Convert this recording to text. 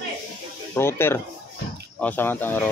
Router. O, sa mga.